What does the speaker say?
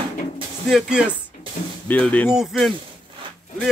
Staircase. Building. Roofing.